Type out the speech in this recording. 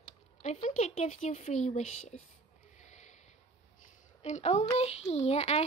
I think it gives you 3 wishes. And over here I